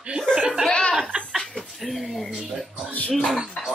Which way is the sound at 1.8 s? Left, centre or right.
Centre.